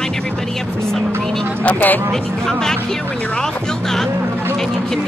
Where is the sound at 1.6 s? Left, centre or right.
Left.